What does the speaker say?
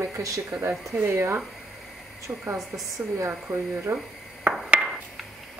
Kaşığı kadar tereyağı, çok az da sıvı yağ koyuyorum.